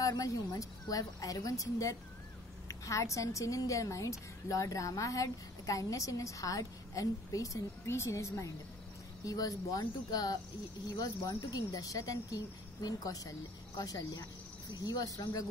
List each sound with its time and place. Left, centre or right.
0.0 s a woman's voice: left
9.2 s a woman's voice: left
11.2 s a woman's voice: left